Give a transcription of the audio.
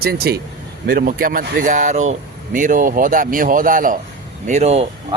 చర్చించి మీరు ముఖ్యమంత్రి గారు, మీరు మీ హోదాలో మీరు.